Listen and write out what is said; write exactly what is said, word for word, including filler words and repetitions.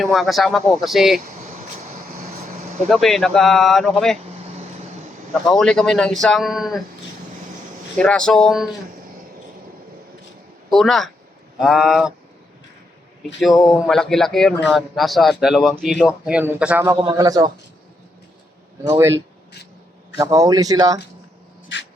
Yung mga kasama ko kasi kagabi naka ano kami, nakahuli kami ng isang pirasong tuna. Ah, medyo malaki-laki yun, mga nasa dalawang kilo. Ngayon, yung kasama ko mga kalas, oh, mga well, nakahuli sila.